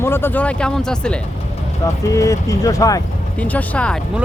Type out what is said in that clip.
মূলত জোড়ায় কেমন চাচ্ছিলেন? চাচ্ছি 360। 360। মূলত।